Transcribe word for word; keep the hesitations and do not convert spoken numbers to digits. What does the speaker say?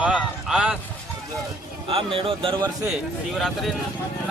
આ આ આ મેળો દર વર્ષે શિવરાત્રિ.